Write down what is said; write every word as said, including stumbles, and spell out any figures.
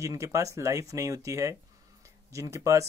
जिनके पास लाइफ नहीं होती है, जिनके पास।